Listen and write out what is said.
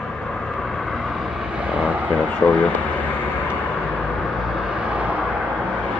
I cannot show you.